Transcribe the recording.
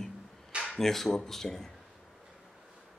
Nie sú odpustené.